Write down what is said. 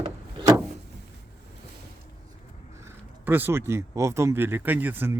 Присутні в автомобілі кондиціонер.